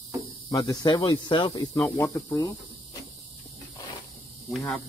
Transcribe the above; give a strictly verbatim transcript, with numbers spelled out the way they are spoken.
But the servo itself is not waterproof. We have